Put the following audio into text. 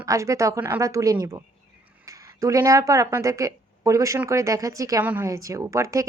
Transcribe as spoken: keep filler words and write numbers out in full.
আসবে তখন আমরা তুলে নিব। তুলে নেওয়ার পর আপনাদেরকে পরিবেশন করে দেখাচ্ছি কেমন হয়েছে। উপর থেকে।